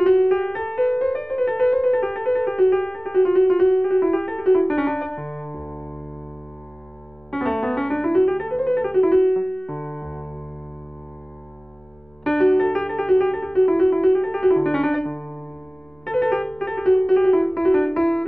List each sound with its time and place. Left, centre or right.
0.0 s music: centre
7.2 s music: centre
12.3 s music: centre
15.0 s piano: centre
16.1 s music: centre